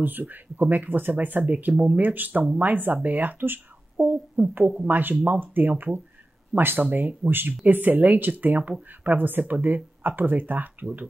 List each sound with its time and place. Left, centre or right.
0.0 s speech: right